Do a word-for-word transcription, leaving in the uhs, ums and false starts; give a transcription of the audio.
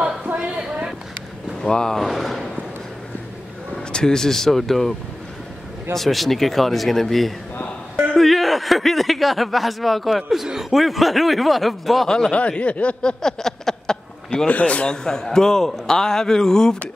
Wow. Dude, this is so dope. That's where SneakerCon is gonna be. Yeah, they got a basketball court. We put we put a ball on it. You wanna play alongside? Bro, I haven't hooped.